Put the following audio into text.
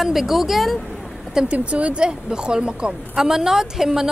בגוגל, אתם תמצאו את זה בכל מקום. המנות הן מנות.